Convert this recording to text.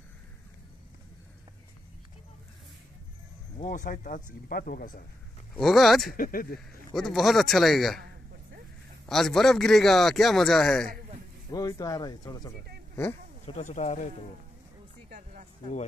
वो शायद आज हिमपात होगा सर। होगा आज? वो तो बहुत अच्छा लगेगा। आज बर्फ गिरेगा, क्या मजा है। वो ही तो आ रहा है, छोटा छोटा। छोटा छोटा आ रहा है तो वो।